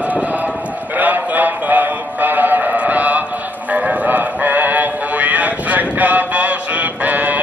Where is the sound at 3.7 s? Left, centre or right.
Centre.